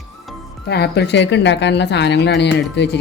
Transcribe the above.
അപ്പോൾ apple shake ഉണ്ടാക്കാനുള്ള സാധനങ്ങളാണ് ഞാൻ എടുത്തു വെച്ചിരിക്കുന്നത്.